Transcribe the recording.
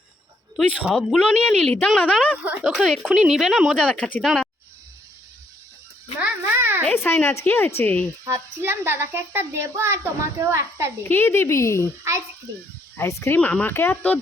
তুই সবগুলো নিয়ে নিলি? দাঁড়া দাঁড়া, তোকে এক্ষুনি নিবে না, মজা দেখাচ্ছি, দাঁড়া। মা মা। এই সাইনাজ, কি হয়েছে? ভাবছিলাম দাদাকে একটা দেবো আর তোমাকেও একটা দেবো। কি দিবি? Ice cream. Ice cream আমাকে আর তোর।